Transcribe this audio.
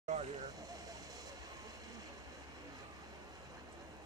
Here.